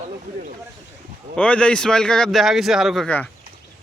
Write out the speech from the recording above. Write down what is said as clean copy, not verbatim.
ওই যে ইসমাইল কাকা দেখা গেছে, হারু কাকা।